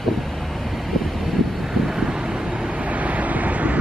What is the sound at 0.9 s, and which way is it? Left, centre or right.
Vehicle, centre.